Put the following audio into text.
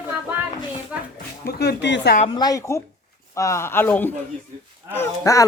มาบ้านเมย์ปะ เมื่อคืนตี 3ไล่คุบ อาหลง ถ้า